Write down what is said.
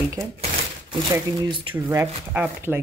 Which I can use to wrap up like.